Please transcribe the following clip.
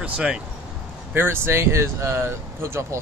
Saint. Favorite saint is Pope John Paul.